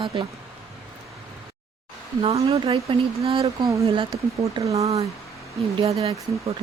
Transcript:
பார்க்கலாம். நாங்களும் ட்ரை பண்ணிட்டு தான் இருக்கோம், எல்லாத்துக்கும் போட்டுடலாம், எப்படியாவது வேக்சின் போட்டுடலாம்.